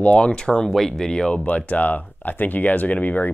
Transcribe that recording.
Long-term weight video, but I think you guys are going to be very